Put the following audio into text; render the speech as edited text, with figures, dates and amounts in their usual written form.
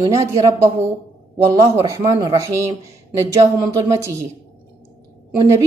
ينادي ربه والله رحمن رحيم نجاه من ظلمته. والنبي.